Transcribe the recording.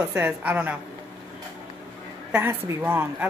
It says. I don't know. That has to be wrong. I